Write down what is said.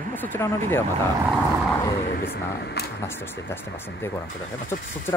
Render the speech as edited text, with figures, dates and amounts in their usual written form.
そちらのビデオはまた、別な話として出してますんでご覧ください。ちょっとそちら